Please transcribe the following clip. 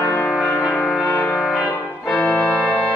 (no speech)